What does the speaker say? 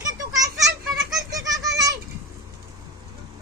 तू काय सांग करते का गं?